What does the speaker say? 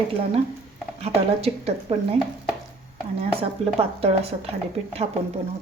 घेतला ना हाताला चिकटत पण नाही आणि असं आपलं पातळ असं थालीपीठ थापून पण होतं.